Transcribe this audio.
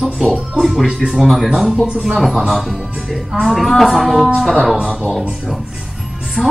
ちょっとコリコリしてそうなんで軟骨なのかなと思ってて、2か3のどっちかだろうなとは思ってます。そ